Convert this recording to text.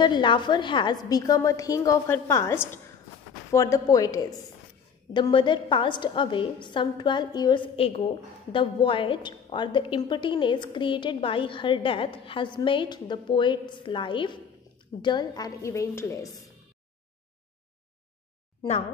Her laughter has become a thing of her past for the poetess. The mother passed away some 12 years ago. The void or the emptiness created by her death has made the poet's life dull and eventless. Now